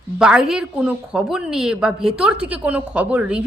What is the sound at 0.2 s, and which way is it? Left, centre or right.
Speech, centre.